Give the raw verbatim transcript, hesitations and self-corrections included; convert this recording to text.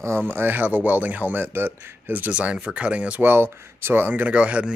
Um, I have a welding helmet that is designed for cutting as well, so I'm gonna go ahead and